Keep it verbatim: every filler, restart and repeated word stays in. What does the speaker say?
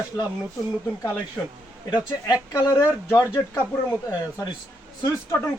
আসলাম নতুন নতুন কালেকশন। এটা হচ্ছে এক কালারের জর্জেট কাপড়ের মতো, sorry, Swiss cotton.